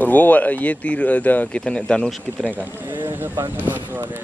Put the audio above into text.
और वो ये तीर कितने, धनुष कितने का है? ये 500 500 वाले हैं।